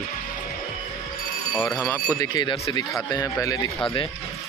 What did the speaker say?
और हम आपको देखिए इधर से दिखाते हैं, पहले दिखा दें।